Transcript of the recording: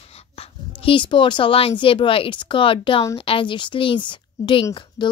He spots a lion zebra, its guard down as its leans drink. The